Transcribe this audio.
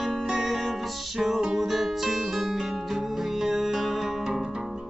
You never show that to me, do you?